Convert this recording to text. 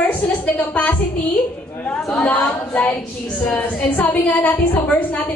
Person has the capacity to love like Jesus. And sabi nga natin sa verse natin,